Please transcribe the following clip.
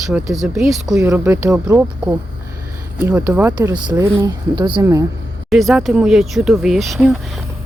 З обрізкою, робити обробку і готувати рослини до зими. Обрізатиму я чудо вишню.